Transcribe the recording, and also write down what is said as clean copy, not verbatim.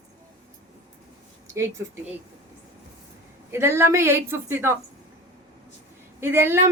850. 850. இதெல்லாமே 850 தான். இது எல்லாமே.